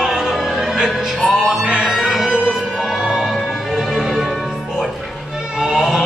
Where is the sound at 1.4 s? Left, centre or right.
Centre.